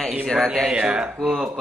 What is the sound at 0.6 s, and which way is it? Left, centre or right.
Speech, centre.